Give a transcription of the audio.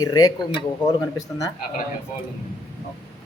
ఈ రేకు మీకు హోల్ కనిపిస్తుందా? అక్కడ హోల్ ఉంది.